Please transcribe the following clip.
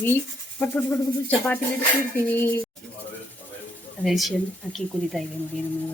ಪಟ್ ಪಟ್ ಪಟ್ ಪಟ್ ಚಪಾತಿ ಲಟ್ಟಿಸ್ಬಿಡ್ತೀವಿ. ರೇಷನ್ ಅಕ್ಕಿ ಕುದೀತಾ ಇದೆ ನೋಡಿ ನಮ್ಮ.